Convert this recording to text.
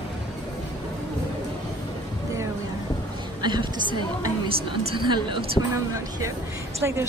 There we are. I have to say, I miss London a lot when I'm not here. It's like there's